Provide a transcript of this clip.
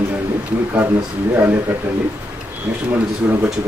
అండి, pure cotton వస్తుంది, Alia cut అండి. నెక్స్ట్ మనం వచ్చేసి కూడా వచ్చే.